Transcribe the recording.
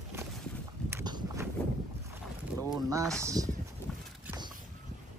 Lunas.